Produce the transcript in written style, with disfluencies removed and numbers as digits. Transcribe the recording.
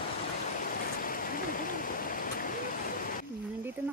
Nandito na.